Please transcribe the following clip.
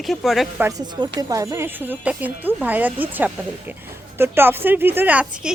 দেখে product purchase করতে পারবেন, এই সুযোগটা কিন্তু ভাইরা দিচ্ছে আপনাদেরকে। তো টপসের ভিতরে আজকে।